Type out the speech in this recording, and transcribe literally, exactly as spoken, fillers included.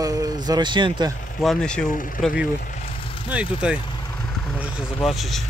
Zarośnięte, ładnie się uprawiły. No i tutaj możecie zobaczyć.